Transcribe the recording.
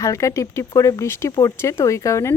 হালকা টিপটিপ করে বৃষ্টি পড়ছে, তো ওই কারণে।